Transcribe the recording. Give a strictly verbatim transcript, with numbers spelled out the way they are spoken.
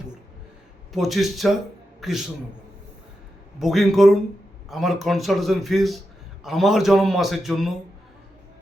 পঁচিশ চার কৃষ্ণনগর। বুকিং করুন। আমার কনসালটেশন ফিস আমার জন্ম মাসের জন্য।